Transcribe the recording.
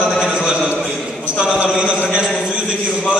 Таке незалежна Україна? Постане на руїнах Радянського Союзу, який розвалився.